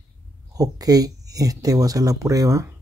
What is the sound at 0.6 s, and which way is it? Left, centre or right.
Speech, centre.